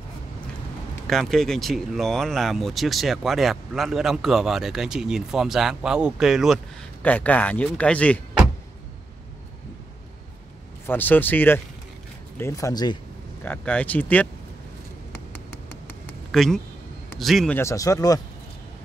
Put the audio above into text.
Cam kết các anh chị, nó là một chiếc xe quá đẹp. Lát nữa đóng cửa vào để các anh chị nhìn form dáng quá ok luôn. Kể cả những cái gì phần sơn xi đây, đến phần gì các cái chi tiết kính zin của nhà sản xuất luôn.